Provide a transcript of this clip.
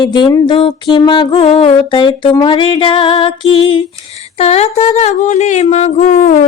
দিন দুঃখী মাগো তাই তোমারে ডাকি। তারা তারা বলে মাগো।